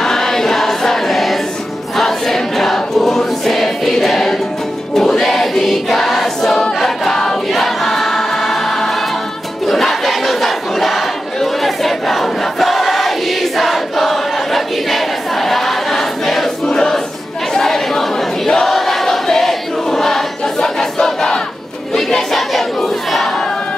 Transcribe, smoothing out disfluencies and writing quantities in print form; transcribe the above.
Mai les arrels, el sempre a punt ser fidel, poder dir que sóc de cau i de mà. Tornar a fer-nos del forat, donar sempre una flor de llis al cor, el blanc i negre seran els meus colors, que seré molt millor de com l'he trobat. Jo soc escolta, vull créixer al teu costat.